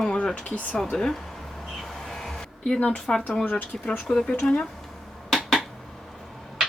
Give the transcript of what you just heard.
Łyżeczki sody, 1/4 łyżeczki proszku do pieczenia.